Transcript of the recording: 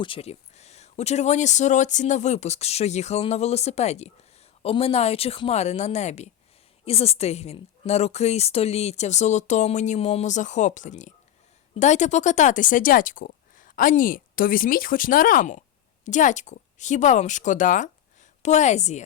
Кучерів, у червоній сорочці на випуск, що їхала на велосипеді, оминаючи хмари на небі. І застиг він на роки й століття в золотому німому захопленні. Дайте покататися, дядьку. А ні, то візьміть хоч на раму. Дядьку, хіба вам шкода? Поезія.